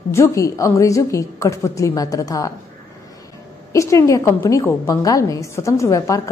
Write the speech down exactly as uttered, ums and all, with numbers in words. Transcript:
जो कि अंग्रेजों की कठपुतली मात्र था। East India company को बंगाल में स्वतंत्र व्यापार।